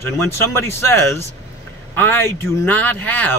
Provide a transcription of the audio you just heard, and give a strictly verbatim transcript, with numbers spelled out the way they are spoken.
And when somebody says, I do not have